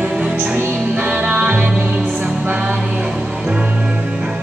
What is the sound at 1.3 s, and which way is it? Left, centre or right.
Music, right.